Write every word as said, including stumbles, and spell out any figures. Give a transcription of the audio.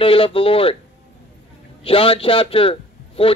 You love the Lord. John chapter